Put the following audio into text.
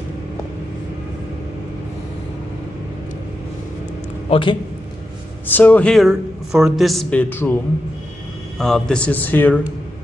Okay, so here for this bedroom, this is here.